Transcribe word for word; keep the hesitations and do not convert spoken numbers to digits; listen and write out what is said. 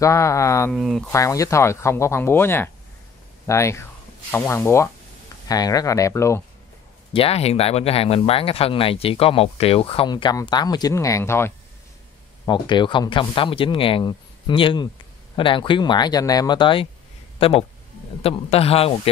Có khoan bắn vít thôi, không có khoan búa nha. Đây, không có khoan búa. Hàng rất là đẹp luôn. Giá hiện tại bên cửa hàng mình bán cái thân này chỉ có một triệu không trăm tám mươi chín ngàn thôi. một triệu không trăm tám mươi chín ngàn, nhưng nó đang khuyến mãi cho anh em nó tới tới một tới, tới hơn một triệu.